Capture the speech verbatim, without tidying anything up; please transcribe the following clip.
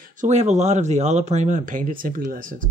So we have a lot of the Alla Prima and Paint It Simply lessons.